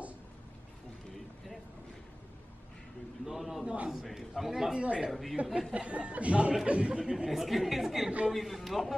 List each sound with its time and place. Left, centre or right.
3.3 s a sound: centre
3.6 s speech: right
3.9 s speech: centre
4.7 s speech: right
7.2 s speech: centre